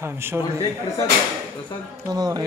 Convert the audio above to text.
I'm sure. Take Prasad. Prasad. No.